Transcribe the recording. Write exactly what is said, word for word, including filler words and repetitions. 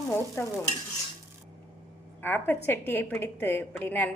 ஊற்றவும். ஆப்பச்சட்டியை பிடித்து இப்படி.